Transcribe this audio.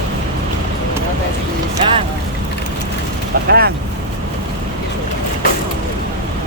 Yan. Baka lang.